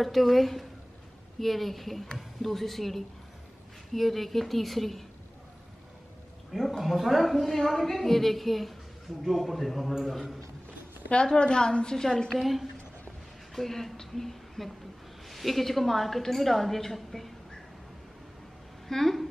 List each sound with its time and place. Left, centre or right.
0.0 s a woman's voice: centre
6.8 s a woman's voice: centre
11.3 s a woman's voice: left
12.4 s a woman's voice: centre
13.6 s a woman's voice: centre
18.9 s speech: centre